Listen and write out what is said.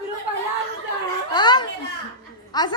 हा? असं.